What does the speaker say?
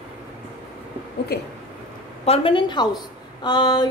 Okay, permanent house.